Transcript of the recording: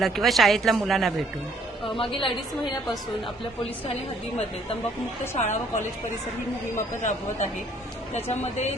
किंवा शाळेतल्या मुलांना भेटून? मागील 2.5 महिन्यापासून आपल्या पोलीस ठाणे हद्दीमध्ये तंबाखूमुक्त शाळा व कॉलेज परिसर ही मोहीम आपण राबवत आहे. त्याच्यामध्ये